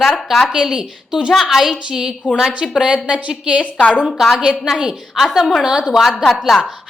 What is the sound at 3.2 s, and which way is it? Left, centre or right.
Speech, right.